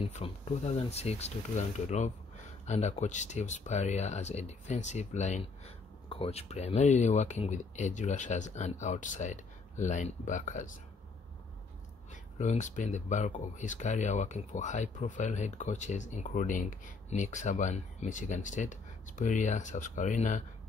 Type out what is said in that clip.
From 2006 to 2012 under coach Steve Spurrier as a defensive line coach, primarily working with edge rushers and outside linebackers. Lewing spent the bulk of his career working for high-profile head coaches including Nick Saban, Michigan State, Spurrier, South Carolina,